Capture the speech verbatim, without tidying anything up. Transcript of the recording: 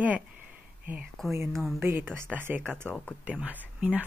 で、えー、こういうのんびりとした生活を送ってます。皆